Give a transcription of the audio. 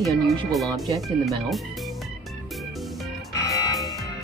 The unusual object in the mouth?